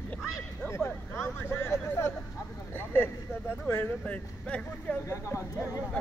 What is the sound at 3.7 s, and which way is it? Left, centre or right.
Speech, centre.